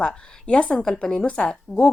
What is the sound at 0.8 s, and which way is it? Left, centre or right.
Speech, centre.